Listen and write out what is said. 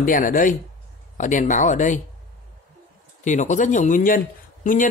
Đèn ở đây và đèn báo ở đây thì nó có rất nhiều nguyên nhân. Nguyên nhân.